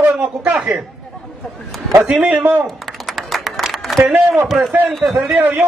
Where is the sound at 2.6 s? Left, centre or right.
Centre.